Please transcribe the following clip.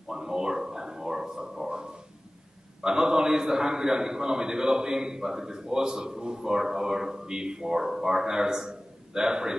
On more and more support. But not only is the Hungarian economy developing, but it is also true for our B4 partners. Therefore, it